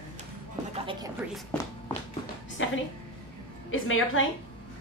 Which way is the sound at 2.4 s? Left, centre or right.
Left.